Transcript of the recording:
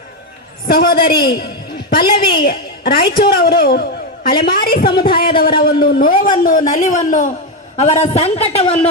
ಸಹೋದರಿ ಪಲ್ಲವಿ ರಾಯಚೂರ್ ಅವರು ಅಲೆಮಾರಿ ಸಮುದಾಯದವರ ಒಂದು ನೋವನ್ನು, ನಲಿವನ್ನು, ಅವರ ಸಂಕಟವನ್ನು.